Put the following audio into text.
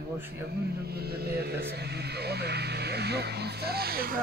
Koşuyor, güllü güllü neredesin güllü, o da iniyor. Yok muhtar.